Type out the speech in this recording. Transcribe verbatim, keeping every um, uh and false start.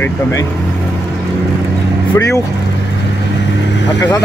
Aí também. Frio. Apesar da